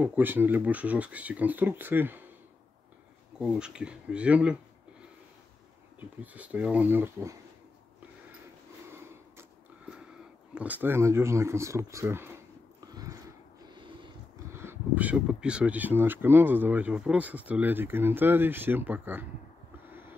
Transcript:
Укосины для большей жесткости конструкции. Колышки в землю. Теплица стояла мертво. Простая и надежная конструкция. Все, подписывайтесь на наш канал, задавайте вопросы, оставляйте комментарии. Всем пока.